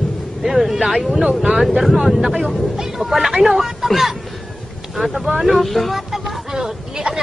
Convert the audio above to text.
Ayun, ang layo no. Na-under no. Ang laki oh. Papalaki no. Nataba no. Ano,